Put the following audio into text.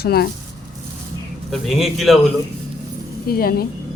সময়। তা ভেঙে কি লাভ হলো? কি জানি।